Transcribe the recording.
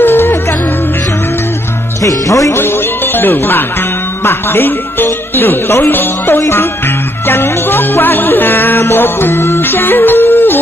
Canh sương. Thì thôi, đường bà, bà đi, đường tôi, tôi bước, chẳng có quan hà một sáng.